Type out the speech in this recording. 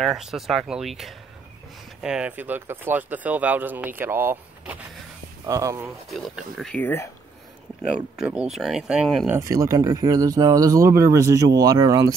There, so it's not going to leak. And if you look, the fill valve doesn't leak at all. If you look under here, no dribbles or anything. And if you look under here, there's a little bit of residual water around the